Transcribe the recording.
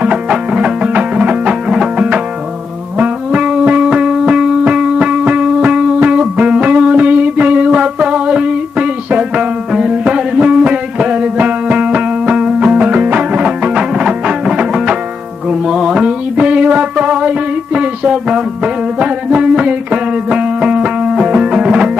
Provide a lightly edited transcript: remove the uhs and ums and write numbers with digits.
گمانی بی‌وفایی پیش از آن دلبر نمی‌کردم. گمانی بی‌وفایی پیش از آن دلبر نمی‌کردم.